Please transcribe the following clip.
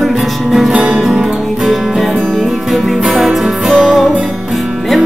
Revolution is the only vision that we could be fighting for.